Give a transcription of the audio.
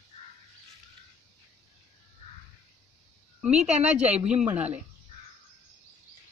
मी त्यांना जय भीम म्हणाले.